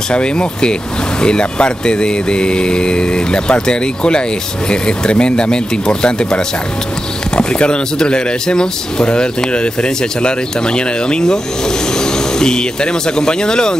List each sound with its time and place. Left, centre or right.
0.1 s speech: centre